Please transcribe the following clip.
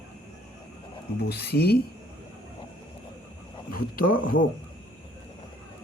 বশীভূত হোক।